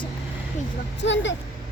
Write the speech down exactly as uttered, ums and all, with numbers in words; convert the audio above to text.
Heyvan. Söndür.